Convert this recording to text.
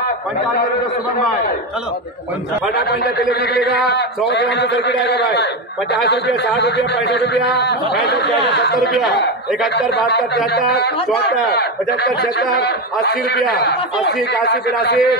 95 रुपया शुभम भाई। चलो फटा पंजा के लिए निकलेगा 100 ग्राम से सर्किट आएगा भाई। 50 रुपया, 60 रुपया, 65 रुपया, 65, 66, 70 रुपया, 71, 72, 73, 74, 75, 76, 80 रुपया, 80, 81, 82।